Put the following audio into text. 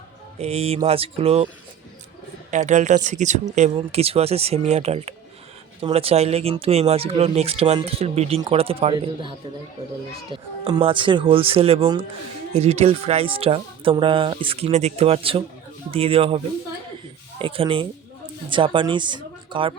এই মাছগুলো অ্যাডাল্ট আছে কিছু এবং কিছু আছে সেমি অ্যাডাল্ট। তোমরা চাইলে কিন্তু এই মাছগুলো নেক্সট মান্থ থেকে ব্রিডিং করাতে পারবে। মাছের হোলসেল এবং রিটেল প্রাইসটা তোমরা স্ক্রিনে দেখতে পাচ্ছ, দিয়ে দেওয়া হবে। এখানে জাপানিজ কার্প।